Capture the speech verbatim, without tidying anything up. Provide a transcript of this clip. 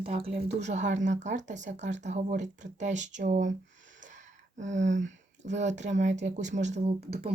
Пентаклів. Дуже гарна карта. Ця карта говорить про те, що е, ви отримаєте якусь можливу допомогу.